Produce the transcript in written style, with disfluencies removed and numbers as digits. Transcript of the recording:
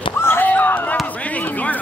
Brandon, guard.